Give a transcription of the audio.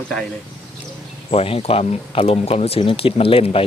าใจเลย ปล่อยให้ความอารมณ์ความรู้สึกนึกคิดมันเล่นไป